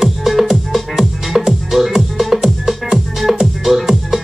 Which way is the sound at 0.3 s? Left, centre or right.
Centre.